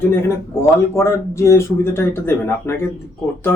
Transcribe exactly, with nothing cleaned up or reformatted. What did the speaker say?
জন্য এখানে কল করার যে সুবিধাটা এটা দেবেন, আপনাকে করতে।